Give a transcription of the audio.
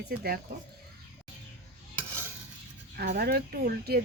দেখো, আবারও একটু উল্টিয়ে।